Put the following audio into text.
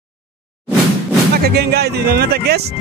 Back again, guys, in another guest.